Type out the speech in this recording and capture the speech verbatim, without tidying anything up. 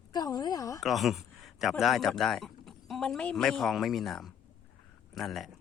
กล่องเลยเหรอ กล่องจับได้จับได้ มันไม่ ไม่พองไม่มีหนาม นั่นแหละ